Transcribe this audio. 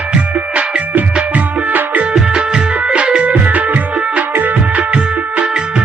(no speech)